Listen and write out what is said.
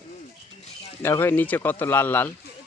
দেখো এর নিচে কত লাল লাল।